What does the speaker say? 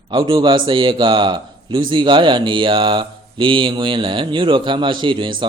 အောက်တိုဘာ 10 ရက်က လူစည်ကားရာနေရာ လေယာဉ်ကွင်းလမ်း မြို့တော်ခန်းမရှေ့တွင် ဆောင်